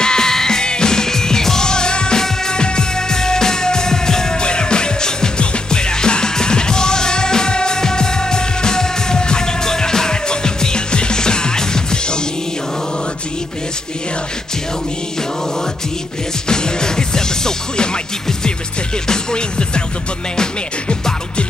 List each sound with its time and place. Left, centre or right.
0.0 s music: left
16.4 s music: left